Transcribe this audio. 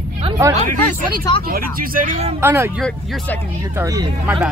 I'm first. What are you talking about? What did you say to him? Oh no, you're second. You're third. Yeah. My bad.